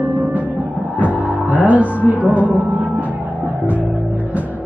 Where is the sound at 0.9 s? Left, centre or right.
Right.